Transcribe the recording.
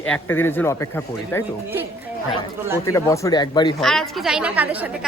একটা দিনের জন্য অপেক্ষা করি, তাই তো? ঠিক। হ্যাঁ, প্রতিটা বছরে একবারই হয়। আর আজকে যাই না কাদের সাথে।